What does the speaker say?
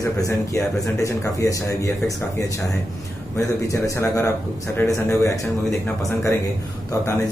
से प्रेजेंट किया है। प्रेजेंटेशन काफ़ी अच्छा है, VFX काफ़ी अच्छा है। मुझे तो पिक्चर अच्छा लगा। अगर आप सैटरडे संडे को एक्शन मूवी देखना पसंद करेंगे तो आप तानाजी।